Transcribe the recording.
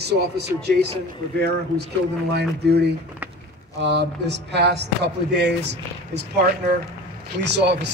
Officer Jason Rivera, who was killed in the line of duty this past couple of days. His partner, police officer.